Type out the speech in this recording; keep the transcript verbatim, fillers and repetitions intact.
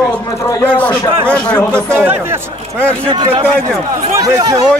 Дмитро Ярош, я прошу його до слова. Першим питанням ми сьогодні.